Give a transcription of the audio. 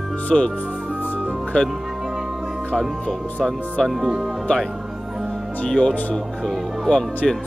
社子坑、崁斗山山路带，即由此可望见。